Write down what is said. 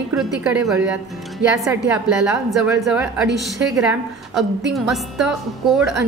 कृतीकडे वळूयात. यासाठी आपल्याला जवळजवळ 250 ग्रॅम अगदी मस्त गोड.